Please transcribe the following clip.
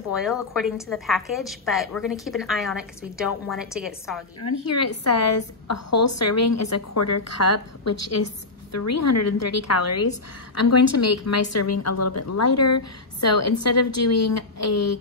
Boil according to the package, but we're gonna keep an eye on it because we don't want it to get soggy. On here it says a whole serving is a quarter cup, which is 330 calories. I'm going to make my serving a little bit lighter. So instead of doing a